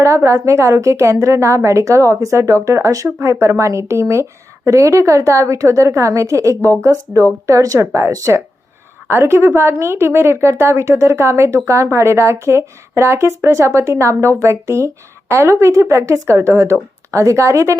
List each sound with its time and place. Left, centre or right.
0.0 s a woman's voice: right